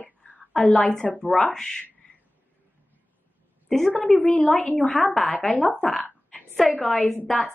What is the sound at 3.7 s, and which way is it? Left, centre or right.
A woman's voice, centre.